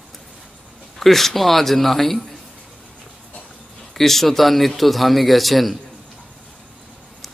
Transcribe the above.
কৃষ্ণ আজ নাই, কৃষ্ণ তার নিত্যধামে গেছেন।